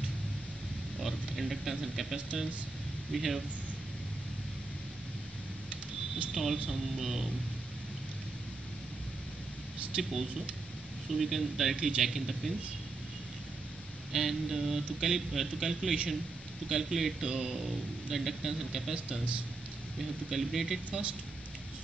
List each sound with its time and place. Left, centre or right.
1.0 s a man's voice: centre
6.3 s a man's voice: centre
9.9 s speech: right
11.1 s a man's voice: centre
14.1 s a man's voice: centre
20.0 s a man's voice: centre